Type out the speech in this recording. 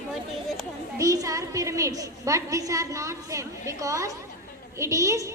These are pyramids, but these are not same because it is.